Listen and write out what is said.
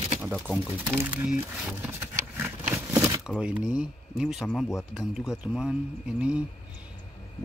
Ada kongkri kugi. Kalau ini sama buat gang juga, cuman ini.